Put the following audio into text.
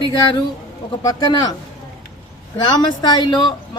గారు ఒక పక్కన గ్రామ స్థాయిలో.